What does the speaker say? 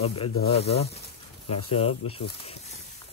ابعد هذا الأعشاب، أشوف.